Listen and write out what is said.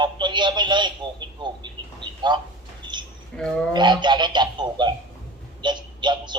อกตัวเดียวไปเลยถูกเป็นถูกผิดเป็นผิดเนาะ อ๋อ แต่อาจารย์ก็จับถูกอ่ะยัง